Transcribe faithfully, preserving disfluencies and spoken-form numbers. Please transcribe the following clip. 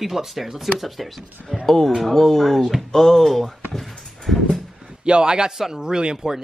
People upstairs. Let's see what's upstairs. Oh, whoa, oh. Yo, I got something really important.